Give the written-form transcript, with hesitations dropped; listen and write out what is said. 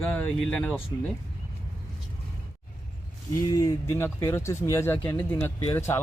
Yield అనేది వస్తుంది. దీని యొక్క పేరు వచ్చేసి మియాజాకి అండి. దీని యొక్క పేరు చాలా